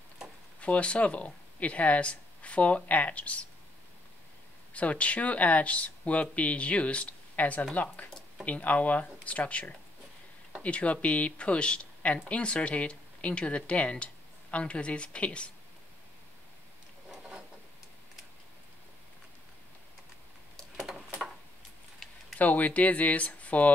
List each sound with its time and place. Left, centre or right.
0.6 s speech: left
4.7 s speech: left
22.0 s a sound: centre
22.4 s speech: left